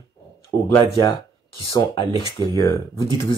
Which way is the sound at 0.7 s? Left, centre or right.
Left.